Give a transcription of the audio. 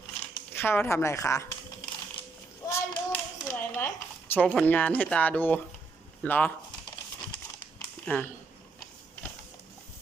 เข้าทำอะไรคะ ว่าลูกสวยไหม โชว์ผลงานให้ตาดูเหรอ อ่ะ